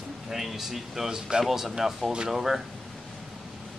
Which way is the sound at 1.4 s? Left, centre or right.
Centre.